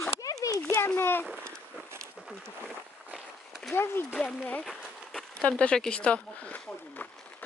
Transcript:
Gdzie wyjdziemy? Gdzie wyjdziemy? Tam też jakieś to.